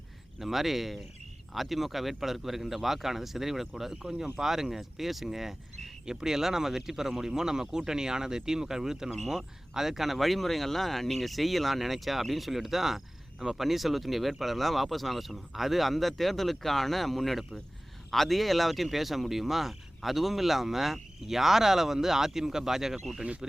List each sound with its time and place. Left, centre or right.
0.3 s speech: centre
23.4 s speech: centre